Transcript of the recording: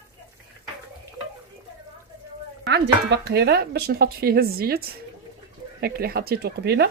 عندي طبق هذا باش نحط فيه الزيت هيك اللي حطيته قبيلة.